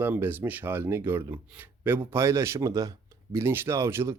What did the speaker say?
Bezmiş halini gördüm. Ve bu paylaşımı da Bilinçli Avcılık.